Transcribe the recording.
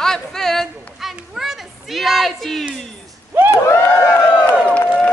I'm Finn. And we're the CITs.